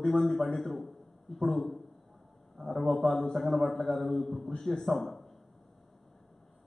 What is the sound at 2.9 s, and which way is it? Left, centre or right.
A man's voice, centre.